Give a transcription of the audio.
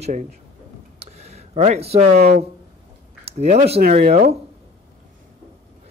Change. All right, so the other scenario.